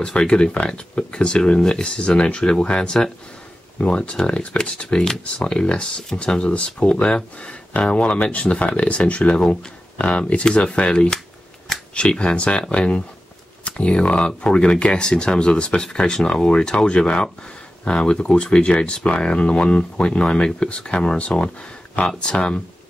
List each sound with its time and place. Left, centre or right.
0.0 s speech: centre